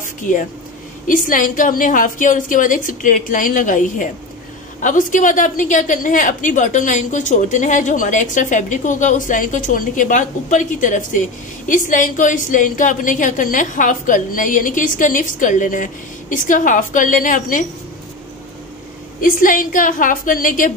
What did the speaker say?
किया, इस लाइन का हमने हाफ किया और उसके बाद एक स्ट्रेट लाइन लगाई है। अब उसके बाद आपने क्या करना है, अपनी बॉटम लाइन को छोड़ देना है। जो हमारा एक्स्ट्रा फैब्रिक होगा उस लाइन को छोड़ने के बाद ऊपर की तरफ से इस लाइन को, इस लाइन का आपने क्या करना है, हाफ कर लेना है, यानी कि इसका निफ्स कर लेना है, इसका हाफ कर लेना है आपने। इस लाइन का हाफ करने के।